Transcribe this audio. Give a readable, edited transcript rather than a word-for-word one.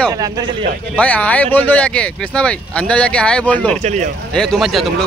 अंदर चले जाओ। भाई, हाय बोल दो जाके। कृष्णा भाई, अंदर जाके हाय बोल दो। चले जाओ। ए, तुम मत जाओ, तुम लोग।